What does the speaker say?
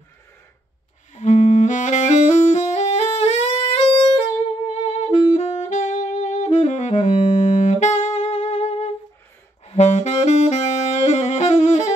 (no speech)